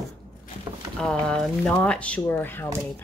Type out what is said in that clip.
I'm not sure how many